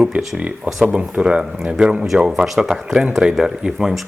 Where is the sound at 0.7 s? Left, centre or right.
Right.